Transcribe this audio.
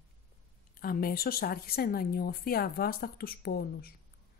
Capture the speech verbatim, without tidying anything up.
Αμέσως άρχισε να νιώθει αβάσταχτους πόνους.